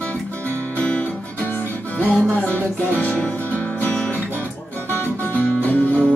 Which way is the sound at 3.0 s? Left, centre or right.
Left.